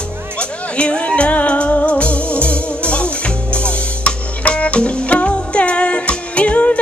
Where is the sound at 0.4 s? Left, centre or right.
Left.